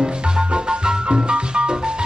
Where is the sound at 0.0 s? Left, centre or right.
Right.